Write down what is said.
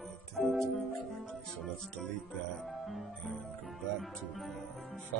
It didn't do it correctly. So let's delete that and go back to our file.